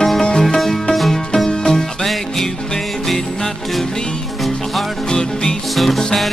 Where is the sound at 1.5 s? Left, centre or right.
Centre.